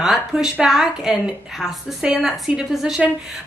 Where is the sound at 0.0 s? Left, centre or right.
Centre.